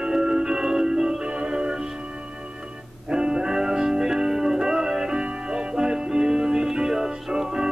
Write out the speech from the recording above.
Mars, and bask in the light of thy beauteous.